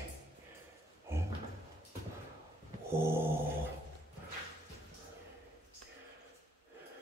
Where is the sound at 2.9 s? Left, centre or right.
Centre.